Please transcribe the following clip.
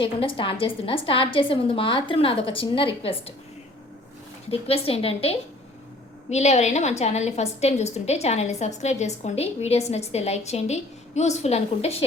చేయకుండా స్టార్ట్ చేస్తున్నా. స్టార్ట్ చేసే ముందు మాత్రం నాదొక చిన్న రిక్వెస్ట్. రిక్వెస్ట్ ఏంటంటే, మీలో ఎవరైనా మన ఛానల్ని ఫస్ట్ టైం చూస్తుంటే ఛానల్ని సబ్స్క్రైబ్ చేసుకోండి. వీడియోస్ నచ్చితే లైక్ చేయండి, యూస్ఫుల్ అనుకుంటే షేర్.